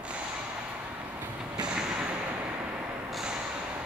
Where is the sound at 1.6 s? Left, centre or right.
Centre.